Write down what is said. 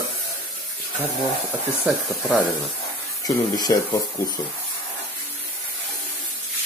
Как бы вам описать-то правильно? Что он обещает по вкусу?